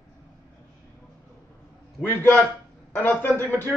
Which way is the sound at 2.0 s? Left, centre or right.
Left.